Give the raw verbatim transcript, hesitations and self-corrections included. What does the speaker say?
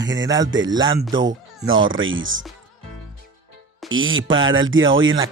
General de Lando Norris. Y para el día de hoy en la